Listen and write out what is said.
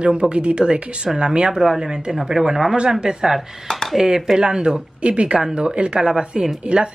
Un poquitito de queso, en la mía probablemente no, pero bueno, vamos a empezar pelando y picando el calabacín y la